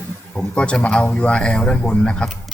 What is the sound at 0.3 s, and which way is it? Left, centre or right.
A man's voice, centre.